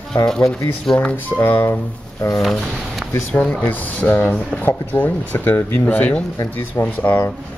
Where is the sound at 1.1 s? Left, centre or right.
Left.